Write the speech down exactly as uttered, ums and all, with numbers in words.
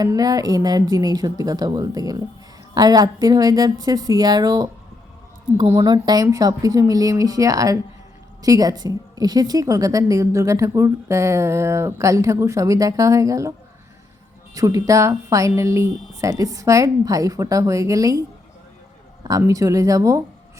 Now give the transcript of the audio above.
আর energy নেই সত্যি কথা বলতে গেলে। আর রাত্রির হয়ে যাচ্ছে, সিআরও ঘুমানোর টাইম, সব কিছু মিলিয়ে মিশিয়ে আর ঠিক আছে, এসেছি কলকাতার দুর্গা ঠাকুর, কালী ঠাকুর সবই দেখা হয়ে গেল। ছুটিটা ফাইনালি স্যাটিসফাইড। ভাইফোঁটা হয়ে গেলেই আমি চলে যাব।